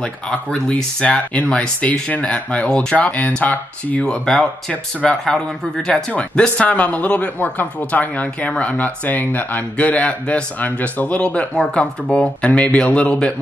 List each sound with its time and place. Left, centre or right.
0.0 s speech: centre